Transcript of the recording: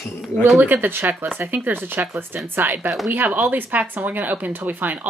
We'll look at the checklist. I think there's a checklist inside, but we have all these packs and we're going to open until we find